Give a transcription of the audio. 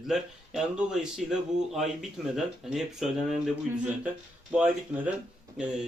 Yani dolayısıyla bu ay bitmeden, hani hep söylenen de buydu zaten. Bu ay bitmeden.